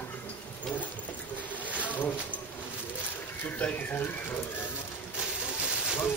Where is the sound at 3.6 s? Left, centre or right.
Left.